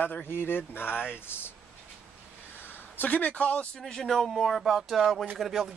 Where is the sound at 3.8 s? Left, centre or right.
Centre.